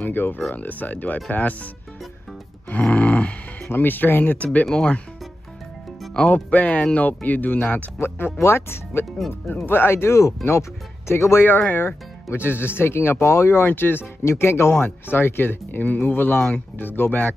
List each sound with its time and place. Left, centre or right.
0.0 s speech: left
2.8 s a sound: left
3.6 s speech: left
4.4 s speech: left
4.6 s speech: centre
6.2 s speech: left
11.1 s speech: left
12.3 s speech: left
13.7 s speech: left
14.2 s speech: left
14.7 s speech: left